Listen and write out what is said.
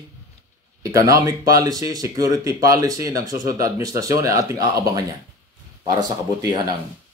Economic policy, security policy ng susunod na administrasyon ay ating aabangan yan para sa kabutihan ng